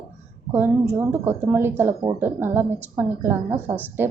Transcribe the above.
கொஞ்சோண்டு கொத்தமல்லி தழை போட்டு நல்லா மிக்ஸ் பண்ணிக்கலாங்க. ஃபஸ்ட்டே.